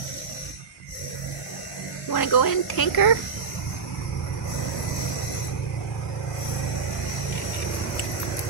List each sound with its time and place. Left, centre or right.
2.0 s speech: left